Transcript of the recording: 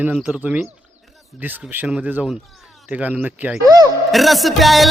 नंतर तुम्ही डिस्क्रिप्शनमध्ये जाऊन ते गाणं नक्की ऐका. रस प्यायला.